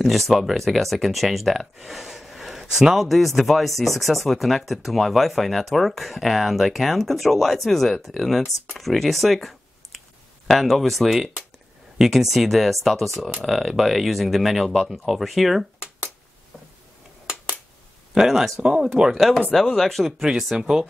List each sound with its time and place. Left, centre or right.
0.0 s speech: centre
18.1 s speech: centre
18.6 s speech: centre
19.5 s speech: centre
20.0 s speech: centre